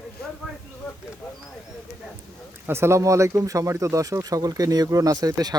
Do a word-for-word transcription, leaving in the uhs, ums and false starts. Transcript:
আসসালামু আলাইকুম সম্মানিত দর্শক, সকলকে নিয়োগ্র নার্সারিতে।